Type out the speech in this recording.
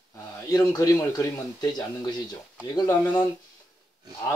이런 그림을 그리면 되지 않는 것이죠. 왜 그러냐면은.